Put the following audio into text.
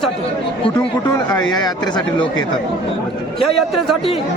कुठून कुठून या यात्रेसाठी लोक येतात? या यात्रेसाठी.